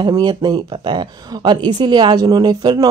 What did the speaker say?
अहमियत नहीं पता है। और इसीलिए आज उन्होंने फिर।